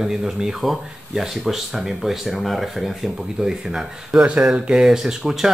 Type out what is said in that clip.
Vendiendo es mi hijo y así pues también podéis tener una referencia un poquito adicional. Esto es el que se escucha.